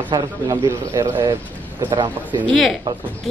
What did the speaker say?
Harus mengambil keterangan vaksin palsu?